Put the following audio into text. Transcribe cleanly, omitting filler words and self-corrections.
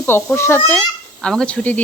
পকোর সাথে আমাকে ছুটি।